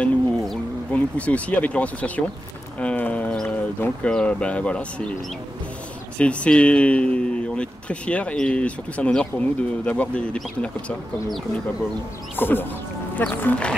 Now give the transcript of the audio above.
Vont nous pousser aussi avec leur association. Donc voilà, on est très fiers et surtout c'est un honneur pour nous d'avoir des partenaires comme ça, comme les Babouabou Corridor. Merci.